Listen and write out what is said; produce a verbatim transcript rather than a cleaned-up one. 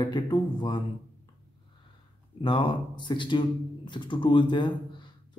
To one. Now sixty, six to two is there. So